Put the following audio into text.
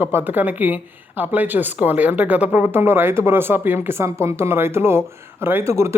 పథకానికి అప్లై చేసుకోవాలి. అంటే గత ప్రభుత్వంలో రైతు భరోసా, పిఎం కిసాన్ పొందుతున్న రైతులు రైతు గుర్తింపు.